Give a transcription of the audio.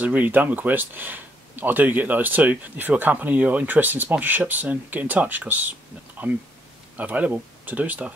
A really dumb request. I do get those too. If you're a company, you're interested in sponsorships, then get in touch, because I'm available to do stuff.